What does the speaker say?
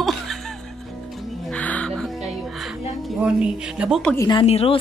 Gani. Labaw pag inani ro.